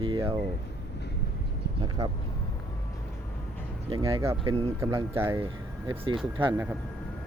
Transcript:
ดียว นะครับ ยังไงก็เป็นกำลังใจ FC ทุกท่านนะครับ